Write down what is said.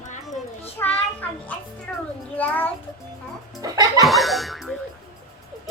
มากเลย ใช่ค่ะมีอสูรเลย